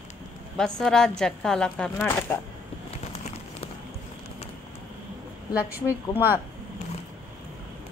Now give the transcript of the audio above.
Basavaraj Jakkala Karnataka. Lakshmi Kumar.